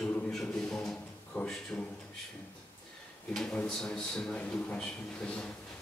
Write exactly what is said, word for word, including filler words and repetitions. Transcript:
Również opieką Kościół Święty. W imię Ojca i Syna, i Ducha Świętego.